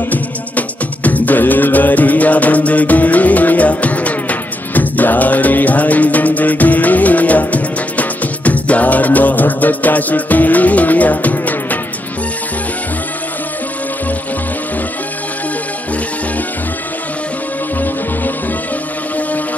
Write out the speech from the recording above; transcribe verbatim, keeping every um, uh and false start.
दिलबरिया बंदगिया, यारी हाई जिंदगिया, प्यार मोहब्बत आशिकिया।